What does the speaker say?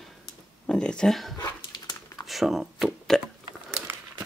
Vedete? Sono tutte.